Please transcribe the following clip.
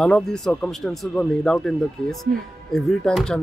None of these circumstances were made out in the case. Every time